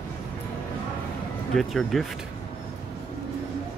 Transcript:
Get your gift.